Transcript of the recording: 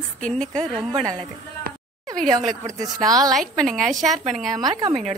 ஸ்கின்னுக்கு ரொம்ப நல்லது. இந்த வீடியோ உங்களுக்கு பிடிச்சிச்சுன்னா லைக் பண்ணுங்க, ஷேர் பண்ணுங்க, மறக்காம என்னோட